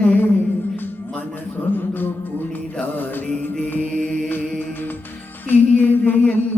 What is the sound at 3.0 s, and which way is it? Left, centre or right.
Mantra, left.